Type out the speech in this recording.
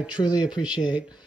I truly appreciate